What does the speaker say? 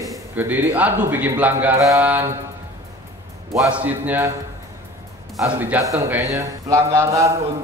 Kediri, aduh bikin pelanggaran. Wasitnya asli Jateng kayaknya. Pelanggaran.